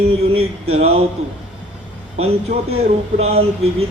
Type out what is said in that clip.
Unit ધરાવતું 75 ઉપરાંત વિવિધ.